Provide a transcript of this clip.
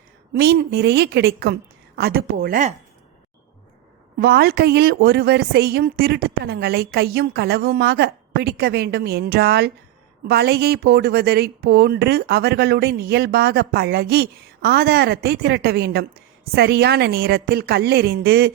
மீன் நிறைய கிடைக்கும். அதுபோல வாழ்க்கையில் ஒருவர் செய்யும் திருட்டுத்தனங்களை கையும் களவுமாக பிடிக்க வேண்டும் என்றால் வலையை போடுவதை போன்று அவர்களுடன் இயல்பாக பழகி ஆதாரத்தை திரட்ட வேண்டும். சரியான நேரத்தில் கல்லெறிந்து.